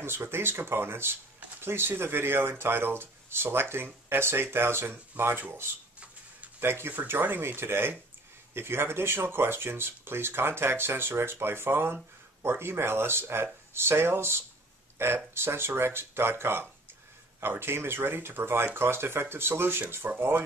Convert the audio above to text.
With these components, please see the video entitled Selecting S8000 Modules. Thank you for joining me today. If you have additional questions, please contact Sensorex by phone or email us at sales@sensorex.com. Our team is ready to provide cost-effective solutions for all